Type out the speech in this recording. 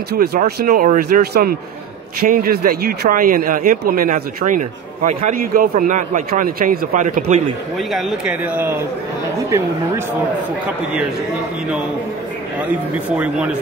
To his arsenal, or is there some changes that you try and implement as a trainer? Like, how do you go from not like trying to change the fighter completely? Well, you got to look at it. We've been with Maurice for a couple of years, you know, even before he won his